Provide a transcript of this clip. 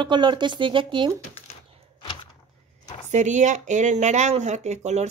El color que sigue aquí sería el naranja, que es color